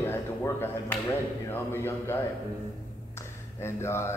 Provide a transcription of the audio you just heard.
I had to work. I had my rent. You know, I'm a young guy. And